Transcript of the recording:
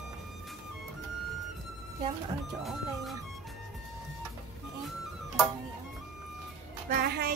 Gắm ở chỗ đây nha. Và hai.